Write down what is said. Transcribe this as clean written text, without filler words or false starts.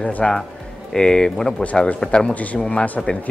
Bueno, pues a despertar muchísimo más atención.